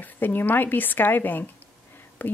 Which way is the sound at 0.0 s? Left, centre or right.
Left.